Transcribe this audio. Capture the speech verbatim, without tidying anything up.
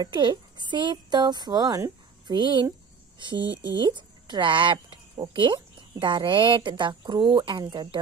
Turtle save the fawn when he is trapped. Okay, the rat, the crow and the